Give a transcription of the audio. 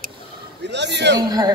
We love you. Seeing her.